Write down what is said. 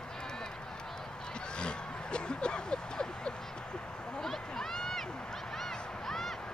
A little bit counts.